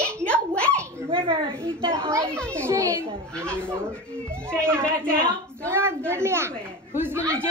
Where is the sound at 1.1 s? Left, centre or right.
Right.